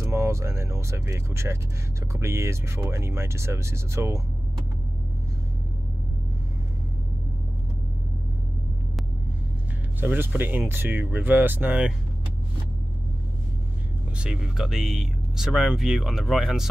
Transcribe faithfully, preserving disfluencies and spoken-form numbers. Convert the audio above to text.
Miles, and then also vehicle check. So a couple of years before any major services at all. So we'll just put it into reverse now. We'll see we've got the surround view on the right hand side.